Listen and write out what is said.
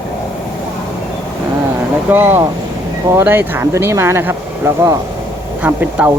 แล้วก็พอได้ฐานตัวนี้มานะครับเราก็ ทำเป็นเตา